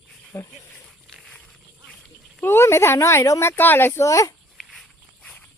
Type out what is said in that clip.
โอ้ย แม่เฒ่าน้อยลงมาก่อนเลยสวย